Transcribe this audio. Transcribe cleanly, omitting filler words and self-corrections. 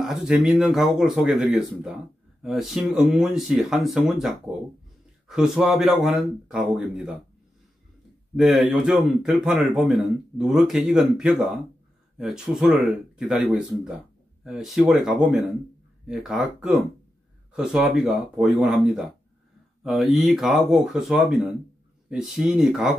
아주 재미있는 가곡을 소개해드리겠습니다. 심응문 씨 한성훈 작곡 허수아비라고 하는 가곡입니다. 네, 요즘 들판을 보면은 누렇게 익은 벼가 추수를 기다리고 있습니다. 시골에 가보면은 가끔 허수아비가 보이곤 합니다. 이 가곡 허수아비는 시인이 가곡